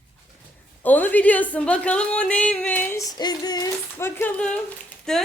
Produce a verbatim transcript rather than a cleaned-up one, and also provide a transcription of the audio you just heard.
Onu biliyorsun. Bakalım o neymiş Ediz. Bakalım. Dön.